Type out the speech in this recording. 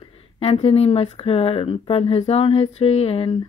Anthony must confront his own history and